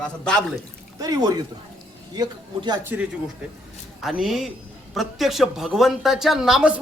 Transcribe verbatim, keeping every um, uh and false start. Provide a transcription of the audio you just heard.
असं दाबलंय तरी वर येतोय. ही एक मोठी आश्चर्याची गोष्ट आहे. आणि प्रत्यक्ष भगवंताच्या नामस्मरणाने.